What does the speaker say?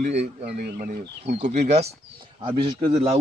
মানে ফুলকপির গাছ, আর বিশেষ করে যে লাউ।